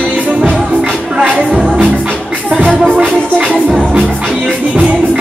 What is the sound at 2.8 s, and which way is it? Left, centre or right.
Music, right.